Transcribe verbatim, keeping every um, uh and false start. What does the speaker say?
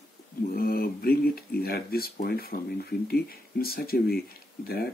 uh, bring it at this point from infinity in such a way that.